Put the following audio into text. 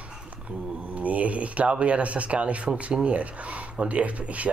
Nee, ich glaube ja, dass das gar nicht funktioniert. Und ich